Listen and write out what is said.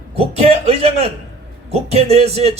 국회의장은 국회 내에서의